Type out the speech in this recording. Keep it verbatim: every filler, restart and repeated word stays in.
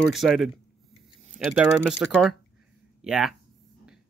Excited. Ain't that right, Mister Car? Yeah.